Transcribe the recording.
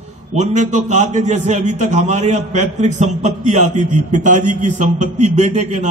उनने तो कहा कि जैसे अभी तक हमारे यहाँ पैतृक संपत्ति आती थी, पिताजी की संपत्ति बेटे के नाम।